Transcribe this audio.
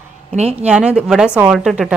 ഇനി ഞാൻ ഇവിടെ സോൾട്ട് ഇട്ടിട്ട്.